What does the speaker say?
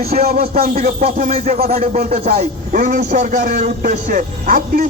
সে অবস্থান থেকে প্রথমেই যে কথাটি বলতে চাই ইউনূস সরকারের উদ্দেশ্যে, আপনি।